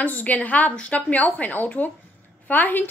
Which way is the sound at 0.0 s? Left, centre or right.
Left.